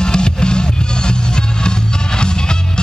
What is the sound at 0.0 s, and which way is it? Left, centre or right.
Music, left.